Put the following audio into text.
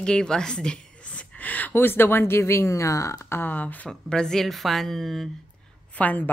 Gave us this. Who's the one giving Brazil fan?